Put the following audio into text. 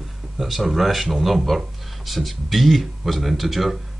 That's a rational number. Since b was an integer,